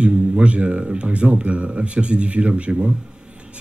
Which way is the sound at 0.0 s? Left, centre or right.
Right.